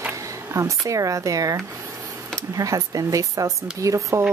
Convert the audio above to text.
Sarah there and her husband, they sell some beautiful